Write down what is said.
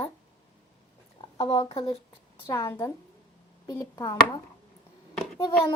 Avon Color Trend'in bir lip balmı. Nivea'nın.